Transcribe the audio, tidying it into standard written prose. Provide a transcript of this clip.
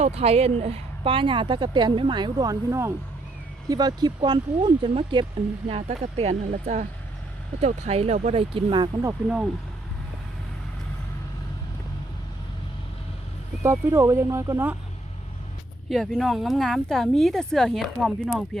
ไถอันป่าหญ้าตั๊กแตนแม่หมายอุดรพี่น้อง ที่ว่าคลิปก่อนพู้นฉันมาเก็บอันหญ้าตั๊กแตนนั่นละจ้า เขาเจ้าไถแล้วบ่ได้กินหมากมันดอกพี่น้อง สต็อปวิดีโอไว้จักหน่อยก่อนเนาะ เพียพี่น้องงามๆ จ้า มีแต่เชื้อเห็ดพร้อมพี่น้องเพีย